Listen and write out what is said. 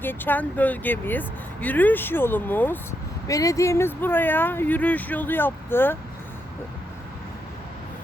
Geçen bölgemiz, yürüyüş yolumuz. Belediyemiz buraya yürüyüş yolu yaptı.